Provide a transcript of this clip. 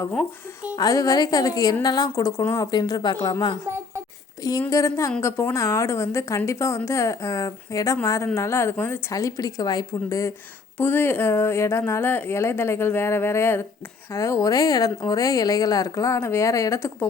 ஆகும். அது வரைக்கும் அதுக்கு என்னெல்லாம் கொடுக்கணும் அப்படின்ட்டு பார்க்கலாமா? இங்கேருந்து அங்கே போன ஆடு வந்து கண்டிப்பாக வந்து இடம் மாறுனால அதுக்கு வந்து சளி பிடிக்க வாய்ப்பு உண்டு. புது இடம்னால இலை தழைகள் வேறு வேறையாக அதாவது ஒரே இடம் ஒரே இலைகளாக இருக்கலாம், ஆனால் வேறு இடத்துக்கு.